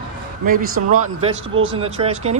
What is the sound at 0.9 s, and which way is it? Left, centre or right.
A man's voice, centre.